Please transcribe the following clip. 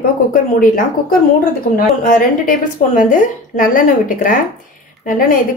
இப்போ குக்கர் மூடிடலாம். குக்கர் மூடுறதுக்கு முன்னாடி 2 டேபிள் ஸ்பூன் வந்து நல்லெண்ணெய் விட்டுக்கிறேன். நல்லெண்ணெய்.